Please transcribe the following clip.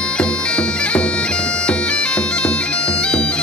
(no speech)